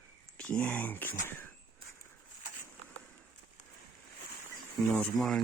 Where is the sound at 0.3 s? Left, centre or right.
Centre.